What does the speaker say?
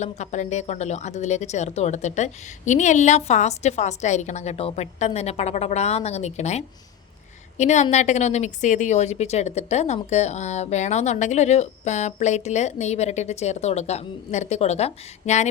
കപ്പലണ്ടിയൊക്കെ ഉണ്ടല്ലോ, അത് ഇതിലേക്ക് ചേർത്ത് കൊടുത്തിട്ട് ഇനിയെല്ലാം ഫാസ്റ്റ് ആയിരിക്കണം കേട്ടോ. പെട്ടെന്ന് തന്നെ പടപടപടാന്നങ്ങ് നിൽക്കണേ. ഇനി നന്നായിട്ട് ഇങ്ങനെ ഒന്ന് മിക്സ് ചെയ്ത് യോജിപ്പിച്ചെടുത്തിട്ട് നമുക്ക് വേണമെന്നുണ്ടെങ്കിൽ ഒരു പ്ലേറ്റിൽ നെയ്യ് പുരട്ടിയിട്ട് ചേർത്ത് കൊടുക്കാം, നിരത്തി കൊടുക്കാം.